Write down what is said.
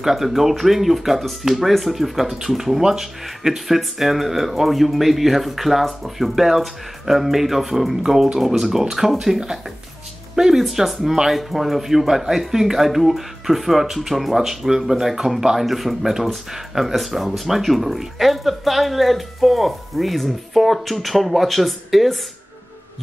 Got a gold ring, you've got a steel bracelet, you've got a two-tone watch. It fits in, or maybe you have a clasp of your belt made of gold or with a gold coating. Maybe it's just my point of view, but I think I do prefer two-tone watch when I combine different metals as well with my jewelry. And the final and fourth reason for two-tone watches is